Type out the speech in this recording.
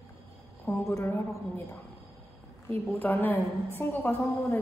공부를 하러 갑니다. 이 모자는 친구가 선물해.